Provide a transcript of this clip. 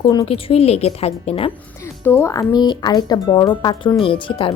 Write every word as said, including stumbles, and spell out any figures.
কোনো কিছুই লেগে থাকবে না। তো আমি আরেকটা বড় পাত্র নিয়েছি, তার।